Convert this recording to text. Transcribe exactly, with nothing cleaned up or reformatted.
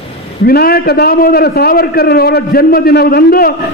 ವಿನಾಯಕ ದಾಮೋದರ ಸಾವರ್ಕರ್ ಅವರ ಜನ್ಮದಿನದಂದು.